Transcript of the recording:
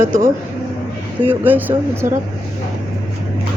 Ito oh. Tuyo guys oh, ang sarap.